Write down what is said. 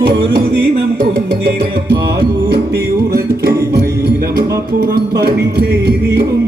ഒരു ദിനം കുഞ്ഞിനെ പാലൂട്ടി ഉറക്കി മയിലമ്മ പുറം പണി ചെയ്തിടും.